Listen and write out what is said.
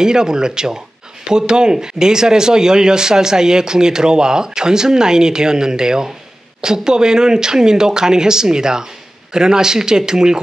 이라 불렀죠. 보통 4살에서 16살 사이에 궁에 들어와 견습나인이 되었는데요. 국법에는 천민도 가능했습니다. 그러나 실제 드물고.